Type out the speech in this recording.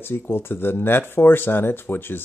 It's equal to the net force on it, which is